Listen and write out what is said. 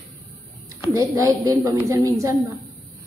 Diet-diet din paminsan-minsan ba?